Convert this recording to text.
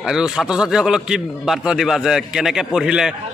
আৰু ছাত্ৰ ছাত্ৰীসকলক কি বাৰ্তা দিবা যে কেনেকৈ পঢ়িলে?